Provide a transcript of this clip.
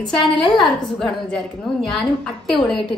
Channel എല്ലാവർക്കും സുഖമാണെന്ന് വിചാരിക്കുന്നു. ഞാനും അടിപൊളിയായിട്ട്.